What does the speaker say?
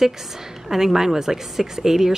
I think mine was like $680 or